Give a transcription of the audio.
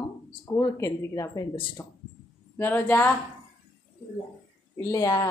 ஸ்கூலுக்கு எந்திரிக்கிறாப்ப எந்திரிச்சிட்டோம். என்ன ரோஜா? இல்லையா?